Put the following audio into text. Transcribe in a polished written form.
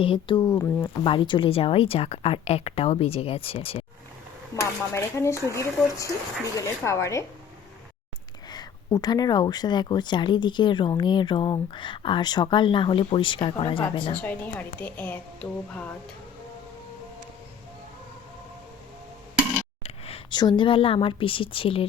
যেহেতু বাড়ি চলে যাওয়াই যাক, আর একটাও বেজে গেছে। মাম্মামের এখানে সুগির করছি বিকেলের খাবারে। উঠানের অবস্থা দেখো, চারিদিকে রঙে রং, আর সকাল না হলে পরিষ্কার করা যাবে না। শেষ হয়নি, হাঁড়িতে এত ভাত। সন্ধেবেলা আমার পিসির ছেলের।